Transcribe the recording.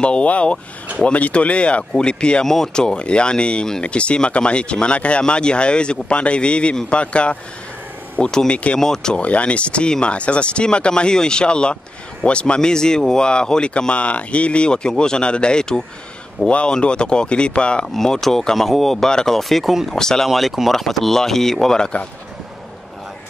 Ambao wao wamejitolea kulipia moto, yani kisima kama hiki, maanake haya maji hayawezi kupanda hivi hivi mpaka utumike moto, yani stima. Sasa stima kama hiyo, inshallah wasimamizi wa holi kama hili wakiongozwa na dada yetu, wao ndio watakuwa wakilipa moto kama huo. Barakallahu fikum, wassalamu alaikum warahmatullahi wabarakatuh.